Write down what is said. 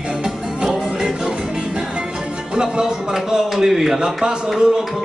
Un aplauso para toda Bolivia. La Paz, Oruro.